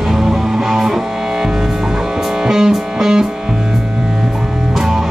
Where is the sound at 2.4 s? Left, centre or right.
Centre.